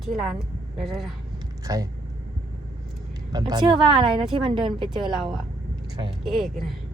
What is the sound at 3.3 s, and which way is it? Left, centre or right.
A woman's voice, centre.